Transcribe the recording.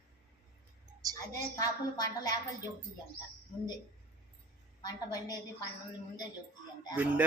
అదే కాకులు పంట లేకపోతే చెబుతాయి అంట ముందే. పంట పండేది పండుంది ముందే చెబుతాయి అంట.